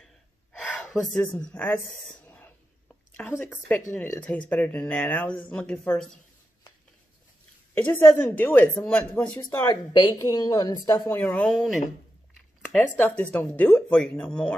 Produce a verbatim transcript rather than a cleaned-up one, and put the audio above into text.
Was just, I, I was expecting it to taste better than that. I was just looking for, it just doesn't do it. So once, once you start baking and stuff on your own, and that stuff just don't do it for you no more.